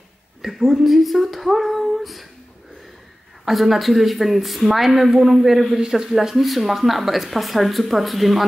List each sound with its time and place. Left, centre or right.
0.4 s speech: centre
3.4 s speech: centre
6.0 s speech: centre